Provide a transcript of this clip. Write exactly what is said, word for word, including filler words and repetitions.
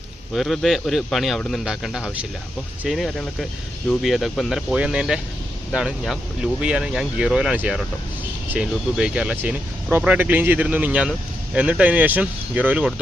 വെറുതെ ഒരു പണി അവിടെ നിന്ന് ഉണ്ടാക്കേണ്ട ആവശ്യമില്ല. അപ്പോൾ ചെയിൻ കാര്യങ്ങളൊക്കെ ലൂബ് ചെയ്യാതെ, ഇപ്പോൾ ഇന്നലെ പോയതിന്റെ ഇതാണ്. ഞാൻ ലൂബ് ചെയ്യാൻ ഞാൻ ഗിയർ ഓയിലാണ് ചെയ്യാറ് കേട്ടോ. ചെയിൻ ലൂബ് ഉപയോഗിക്കാറില്ല. ചെയിൻ പ്രോപ്പറായിട്ട് ക്ലീൻ ചെയ്തിരുന്നു മിഞ്ഞാന്ന്. എന്നിട്ട് അതിന് ശേഷം ഗിയർ ഓയിൽ കൊടുത്തു.